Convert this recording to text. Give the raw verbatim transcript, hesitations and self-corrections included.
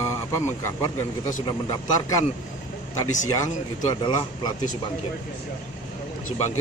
Apa mengcover dan kita sudah mendaftarkan tadi siang itu adalah pelatih Subangkit. Subangkit.